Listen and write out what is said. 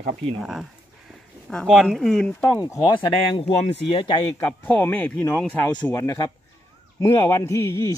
ครับพี่น้อง ก่อนอื่นต้องขอแสดงความเสียใจกับพ่อแม่พี่น้องชาวสวนนะครับ เมื่อวันที่